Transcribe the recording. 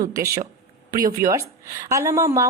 উদ্দেশ্য। প্রিয় ভিউয়ার্স, আল্লামা।